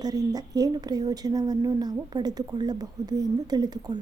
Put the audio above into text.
ಅದರಿಂದ ಏನು ಪ್ರಯೋಜನವನ್ನು ನಾವು ಪಡೆದುಕೊಳ್ಳಬಹುದು ಎಂದು ತಿಳಿದುಕೊಳ್ಳೋಣ.